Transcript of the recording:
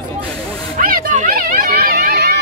Allez, allez, allez.